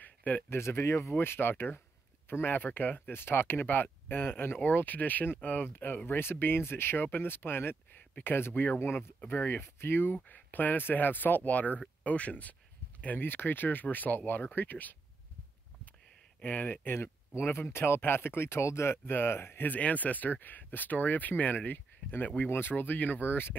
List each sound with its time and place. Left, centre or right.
0.0 s a sound: left
0.5 s speech: left
1.1 s speech: left
3.6 s speech: left
6.0 s speech: left
10.2 s speech: left
13.0 s speech: left
16.3 s speech: left
19.7 s speech: left